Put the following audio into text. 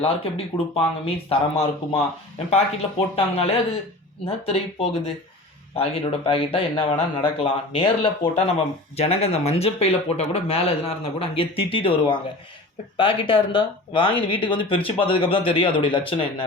எல்லாருக்கும் எப்படி கொடுப்பாங்க? மீன்ஸ் தரமாக இருக்குமா? என் பாக்கெட்டில் போட்டாங்கனாலே அது என்ன தெரிய போகுது? பாக்கெட்டோட பாக்கெட்டாக என்ன வேணால் நடக்கலாம். நேரில் போட்டால் நம்ம ஜனங்க இந்த மஞ்சப்பையில் போட்டால் கூட மேலே எதுனா இருந்தால் கூட அங்கேயே திட்டிட்டு வருவாங்க. பாக்கெட்டாக இருந்தால் வாங்கி வீட்டுக்கு வந்து பிரித்து பார்த்ததுக்கப்புறம் தான் தெரியும் அதோடைய லட்சணம் என்ன.